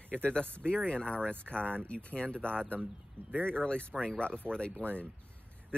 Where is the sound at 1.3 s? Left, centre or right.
Right.